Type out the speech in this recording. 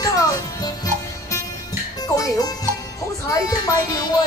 姑娘，方才你卖尿。